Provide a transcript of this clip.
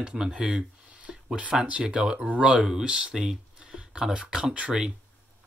Gentleman who would fancy a go at Rose, the kind of country